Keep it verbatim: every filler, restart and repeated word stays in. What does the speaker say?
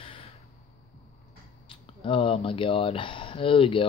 Oh my god. There we go.